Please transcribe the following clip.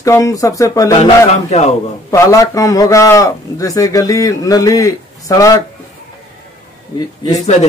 काम सबसे पहले पहला काम क्या होगा? पहला काम होगा जैसे गली नली सड़क, इस पे।